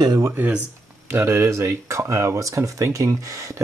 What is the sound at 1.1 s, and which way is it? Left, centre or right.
Speech, right.